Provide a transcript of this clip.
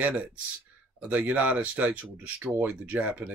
Minutes, the United States will destroy the Japanese.